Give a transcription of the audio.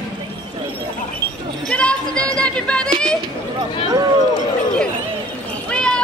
Good afternoon, everybody. Thank you. We are